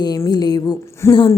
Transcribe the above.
ఏమీ లేవు.